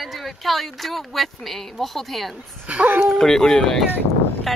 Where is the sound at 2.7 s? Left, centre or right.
Right.